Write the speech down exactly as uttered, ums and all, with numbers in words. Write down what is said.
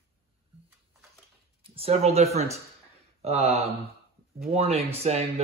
Several different um, warnings saying